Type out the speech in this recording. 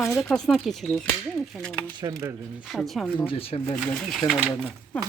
Tane de kasnak geçiriyorsunuz değil mi kenarına? Çemberlerini, şu çember. ince çemberlerden kenarlarına.